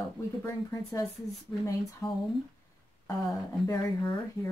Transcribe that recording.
We could bring Princess's remains home and bury her here.